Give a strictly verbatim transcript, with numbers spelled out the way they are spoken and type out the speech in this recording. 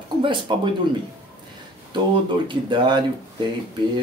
Conversa para boi dormir. Todo orquidário tem